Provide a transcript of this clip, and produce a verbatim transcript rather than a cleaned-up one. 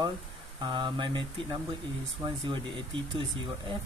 Uh, my matric number is one zero D eight two zero F.